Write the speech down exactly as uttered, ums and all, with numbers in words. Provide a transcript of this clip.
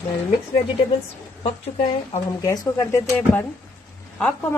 Mix vegetables पक चुका है। अब हम गैस को कर देते हैं बंद। आपको।